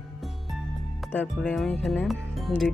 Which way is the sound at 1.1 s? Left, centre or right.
Centre.